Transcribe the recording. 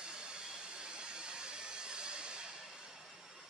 (no speech)